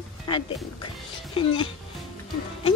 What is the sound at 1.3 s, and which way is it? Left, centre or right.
Speech, left.